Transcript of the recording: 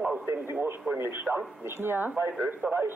Aus dem sie ursprünglich stammt, nicht weit Österreich.